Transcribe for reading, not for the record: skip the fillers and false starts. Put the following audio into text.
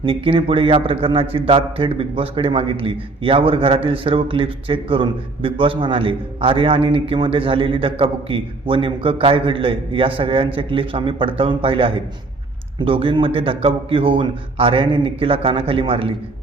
निक्कीने पुढे या प्रकरणाची दाद थेट बिग बॉसकडे मागितली. यावर घरातील सर्व क्लिप्स चेक करून बिग बॉस म्हणाले, आर्या आणि निक्कीमध्ये झालेली धक्काबुक्की व नेमकं काय घडलंय या सगळ्यांच्या क्लिप्स आम्ही पडताळून पाहिल्या आहेत. दोघींमध्ये धक्काबुक्की होऊन आर्याने निक्कीला कानाखाली मारली.